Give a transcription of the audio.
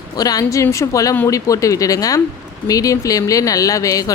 ஒரு 5 நிமிஷம் போல் மூடி போட்டு விட்டுடுங்க. மீடியம் ஃப்ளேம்லேயே நல்லா வேகணும்.